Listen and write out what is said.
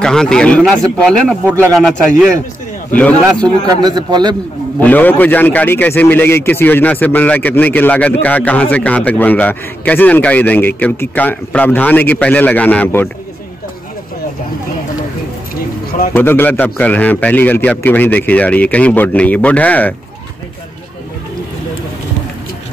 कहाँ तैयार? योजना से पहले ना बोर्ड लगाना चाहिए। योजना शुरू करने से पहले लोगों को जानकारी कैसे मिलेगी किस योजना से बन रहा है, कितने की लागत, कहाँ कहाँ से कहाँ तक बन रहा है, कैसे जानकारी देंगे? क्योंकि प्रावधान है कि पहले लगाना है बोर्ड। वो तो गलत आप कर रहे हैं, पहली गलती आपकी वहीं देखी जा रही है, कहीं बोर्ड नहीं है। बोर्ड है।